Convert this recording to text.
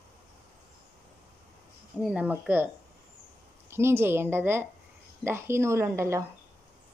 ഇനി നമുക്ക് ഇനിയും ചെയ്യേണ്ടത് ദാ ഈ നൂലുണ്ടല്ലോ.